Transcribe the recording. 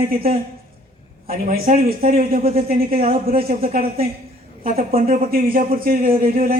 तिथं. आणि म्हैसाळ विस्तार योजनेबद्दल त्यांनी काही अभ्र शब्द काढत नाही. आता पंढरपूर ते विजापूरची रेल्वे लाईन.